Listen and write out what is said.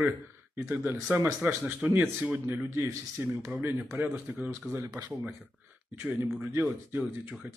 И так далее. Самое страшное, что нет сегодня людей в системе управления порядочных, которые сказали: пошел нахер, ничего я не буду делать, делайте, что хотите.